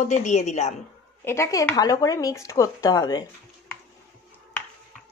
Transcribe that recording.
মধ্যে দিয়ে দিলাম। এটাকে ভালো করে মিক্সড করতে হবে।